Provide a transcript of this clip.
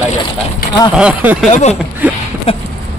చెప్తా.